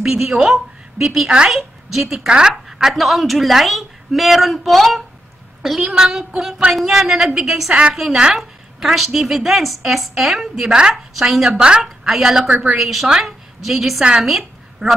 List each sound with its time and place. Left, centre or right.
0.0 s a woman's voice: centre
2.1 s a woman's voice: centre
2.5 s a woman's voice: centre
5.8 s a woman's voice: centre
10.7 s a woman's voice: centre
14.2 s a sound: centre